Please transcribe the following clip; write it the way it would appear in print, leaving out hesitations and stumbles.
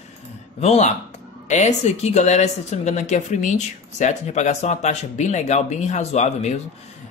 Vamos lá. Essa aqui, galera, essa, se não me engano, aqui é Free Mint, certo? A gente vai pagar só uma taxa bem legal, bem razoável mesmo.